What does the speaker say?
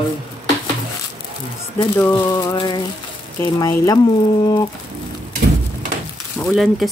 Close the door. Kay may lamok. Maulan kasi.